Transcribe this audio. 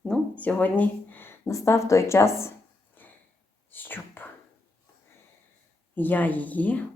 Ну, сьогодні настав той час, щоб я її.